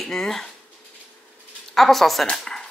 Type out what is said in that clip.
Applesauce in it.